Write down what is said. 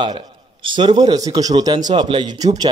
सर्व रसिक श्रोत्यांचं आपल्या यूट्यूब.